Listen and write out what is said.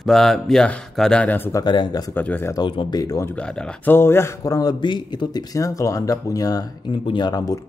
But ya, kadang ada yang suka, kadang yang nggak suka juga sih, atau cuma B doang juga ada lah. So ya, kurang lebih itu tipsnya kalau Anda ingin punya rambut.